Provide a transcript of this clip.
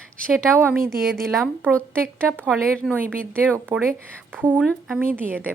সেটাও আমি দিয়ে দিলাম। প্রত্যেকটা ফলের নৈবেদ্যের ওপরে ফুল আমি দিয়ে দেব।